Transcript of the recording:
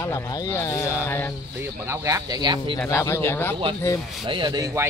Là phải đi bằng áo gáp chạy gáp thì là phải chạy gáp tính thêm để đi quay.